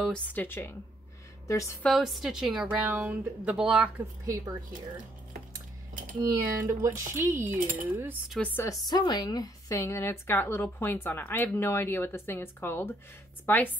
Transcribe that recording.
Stitching. There's faux stitching around the block of paper here. And what she used was a sewing thing, and it's got little points on it. I have no idea what this thing is called. It's by